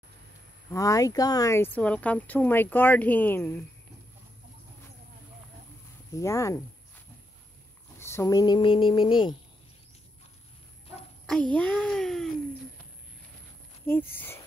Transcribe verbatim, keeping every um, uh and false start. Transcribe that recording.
Hi guys, welcome to my garden. Ayan. So many, many, many. Ayan. It's